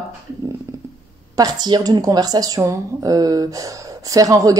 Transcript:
Partir d'une conversation, faire un regard.